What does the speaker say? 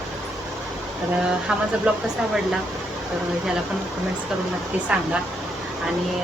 तर हा माझा ब्लॉग कसा आवडला, तर ह्याला पण कमेंट्स करून नक्की सांगा आणि.